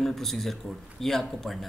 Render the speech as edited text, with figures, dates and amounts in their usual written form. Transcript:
Procedure code, ये आपको पढ़ना।